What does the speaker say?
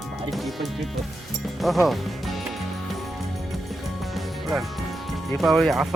ಭಾರಿ cheap cheap. ಓಹೋ, Deepavali offer.